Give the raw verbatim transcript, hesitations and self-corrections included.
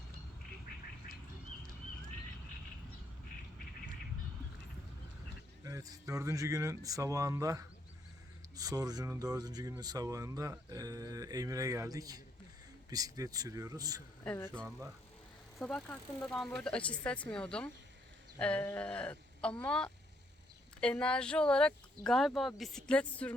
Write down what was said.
Evet, dördüncü günün sabahında, Sorucu'nun dördüncü günün sabahında e, Emir'e geldik. Bisiklet sürüyoruz Evet. şu anda. Sabah kalktığımda ben bu arada aç hissetmiyordum. Ee, ama enerji olarak galiba bisiklet sürmek.